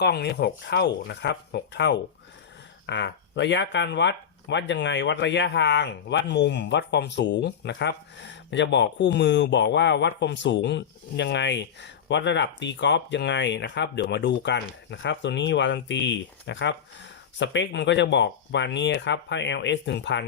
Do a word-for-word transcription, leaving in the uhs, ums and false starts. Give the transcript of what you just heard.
ล้องนี้ หก เท่านะครับ หก เท่า อ่าระยะการวัดวัดยังไงวัดระยะทาง วัดมุม วัดความสูงนะครับ มันจะบอกคู่มือบอกว่าวัดความสูงยังไง วัดระดับตีกอล์ฟยังไงนะครับ เดี๋ยวมาดูกันนะครับ ตัวนี้warranty นะครับ สเปคมันก็จะบอกวันนี้ครับ แอล เอส หนึ่งพัน